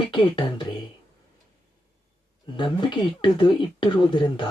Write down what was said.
ನಂಬಿಕೆ ಇಟ್ಟನ್ರಿ. ನಂಬಿಕೆ ಇಟ್ಟಿರುವುದರಿಂದ.